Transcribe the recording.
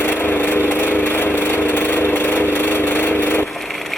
(no speech)